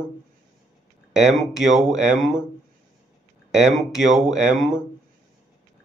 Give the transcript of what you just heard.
MQM, MQM.